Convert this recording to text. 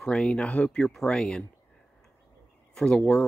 Ukraine. I hope you're praying for the world.